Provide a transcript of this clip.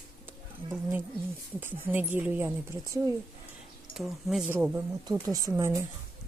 Бо в неділю я не працюю, то ми зробимо. Тут ось у мене.